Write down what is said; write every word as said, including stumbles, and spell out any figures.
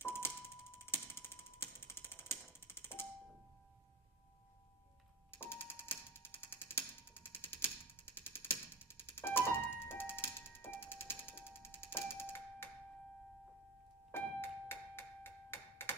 (no speech)